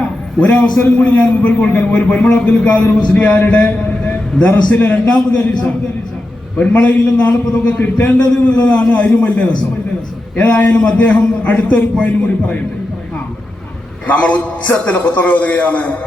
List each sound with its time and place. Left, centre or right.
0.0 s a sound: centre
0.8 s a man's voice: centre
14.1 s a man's voice: left